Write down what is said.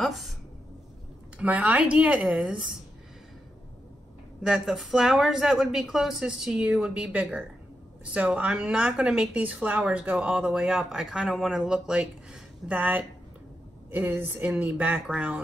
My idea is that the flowers that would be closest to you would be bigger. So I'm not going to make these flowers go all the way up. I kind of want to look like that is in the background.